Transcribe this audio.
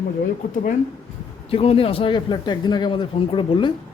যোগাযোগ করতে পারেন। যে কোনো দিন আসার আগে ফ্ল্যাটটা একদিন আগে আমাদের ফোন করে বললে।